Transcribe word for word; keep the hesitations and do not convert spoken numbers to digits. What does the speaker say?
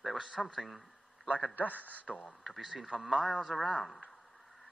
There was something like a dust storm to be seen for miles around.